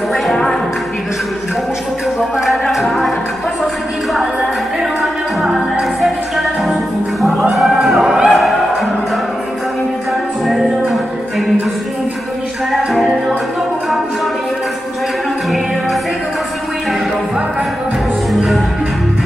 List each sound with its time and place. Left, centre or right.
0.3 s music: centre
2.1 s a sound: centre
2.7 s music: centre
5.4 s music: centre
5.9 s music: centre
10.4 s music: centre
12.7 s music: centre